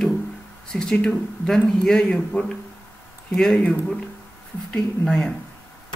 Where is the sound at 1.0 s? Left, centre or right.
Centre.